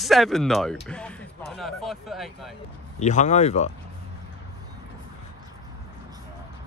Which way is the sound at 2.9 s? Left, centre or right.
Centre.